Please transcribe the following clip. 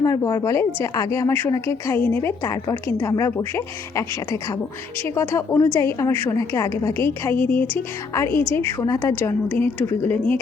আমার বর বলে যে আগে আমার সোনাকে খাইয়ে নেবে, তারপর কিন্তু আমরা বসে একসাথে খাবো। সে কথা অনুযায়ী আমার সোনাকে আগে ভাগেই খাইয়ে দিয়েছি। আর এই যে সোনা তার জন্মদিনের টুপিগুলো নিয়ে।